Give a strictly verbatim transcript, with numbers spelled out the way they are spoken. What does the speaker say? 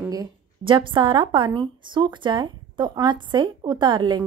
जब सारा पानी सूख जाए तो आंच से उतार लेंगे।